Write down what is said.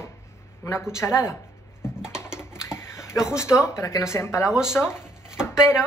Una cucharada. Lo justo para que no sea empalagoso, pero